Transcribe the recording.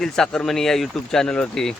चाकरमानी या यूट्यूब चॅनलवरती.